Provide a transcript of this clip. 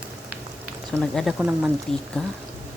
So nag-add ako ng mantika.